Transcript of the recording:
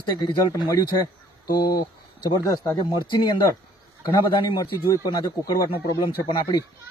એક રિઝલ્ટ મળ્યું છે. તો જબરદસ્ત. આજે મરચીની અંદર ઘણા બધાની મરચી જોઈ, પણ આજે કુકરવાટનો પ્રોબ્લેમ છે, પણ આપણી